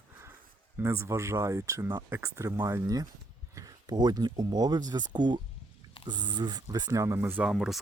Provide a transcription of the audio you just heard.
Незважаючи на екстремальні погодні умови в зв'язку з весняними заморозками.